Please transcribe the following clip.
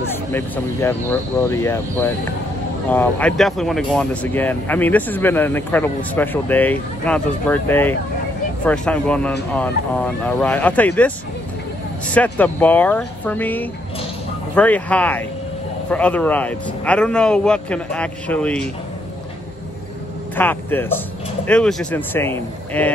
Maybe some of you haven't rode it yet, but I definitely want to go on this again. I mean, this has been an incredible special day. Gonzo's birthday, first time going on a ride. I'll tell you, this set the bar for me very high for other rides. I don't know what can actually top this. It was just insane.